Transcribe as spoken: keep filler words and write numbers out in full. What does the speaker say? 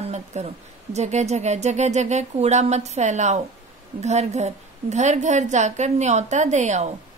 मत करो। जगह जगह जगह जगह कूड़ा मत फैलाओ। घर घर घर घर जाकर न्योता दे आओ।